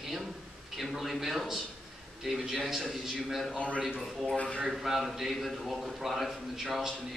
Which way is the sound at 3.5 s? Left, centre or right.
Left.